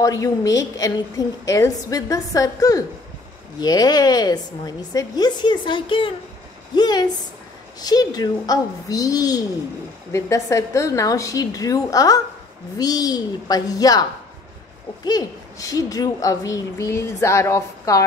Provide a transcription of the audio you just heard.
Or you make anything else with the circle? Yes, Mohini said. Yes, yes, I can. Yes. She drew a wheel with the circle. Now she drew a wheel, pahiya. Okay, she drew a wheel. Wheels are of car.